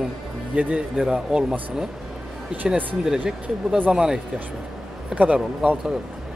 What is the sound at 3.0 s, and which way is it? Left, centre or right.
Speech, centre.